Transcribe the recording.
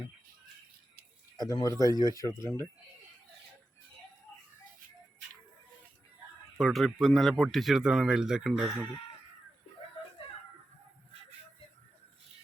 അതും ഒരു തൈ വെച്ച് കൊടുത്തിട്ടുണ്ട്. ഒരു ട്രിപ്പ് ഇന്നലെ പൊട്ടിച്ചെടുത്താണ് വലുതൊക്കെ ഉണ്ടായിരുന്നത്.